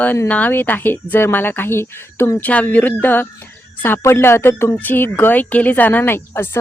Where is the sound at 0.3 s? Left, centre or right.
Centre.